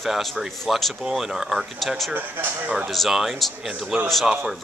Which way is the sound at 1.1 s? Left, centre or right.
Centre.